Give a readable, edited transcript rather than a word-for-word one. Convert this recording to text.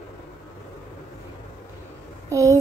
এই।